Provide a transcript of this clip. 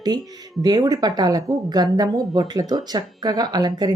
దేవుడి పటాలకు గంధము బొట్లతో చక్కగా.